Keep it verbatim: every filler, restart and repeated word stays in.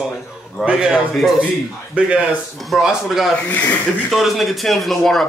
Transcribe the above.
Big Bro, I got big ass, bro. feet. Big ass, bro. I swear to God, if you, if you throw this nigga Tim's in the water, I